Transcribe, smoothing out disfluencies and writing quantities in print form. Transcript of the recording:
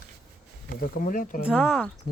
Від акумулятора? Да.